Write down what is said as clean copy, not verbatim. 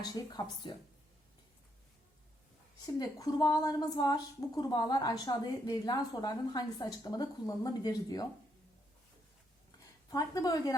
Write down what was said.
Şeyi kapsıyor. Şimdi kurbağalarımız var. Bu kurbağalar aşağıda verilen sorulardan hangisi açıklamada kullanılabilir diyor. Farklı bölgeler.